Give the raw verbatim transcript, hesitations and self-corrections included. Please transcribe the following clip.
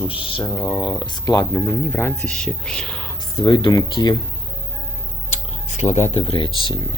Ж, е, складно мені вранці ще свої думки складати в речення.